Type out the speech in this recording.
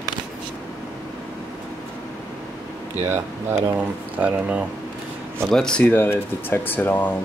Yeah, I don't know. But let's see that it detects it on